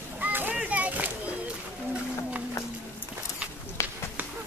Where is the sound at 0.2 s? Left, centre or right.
Right.